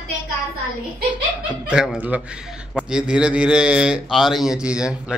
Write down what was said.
मतलब ये धीरे धीरे आ रही हैं चीज़ें।